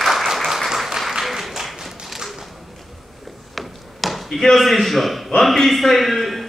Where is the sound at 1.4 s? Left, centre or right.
Centre.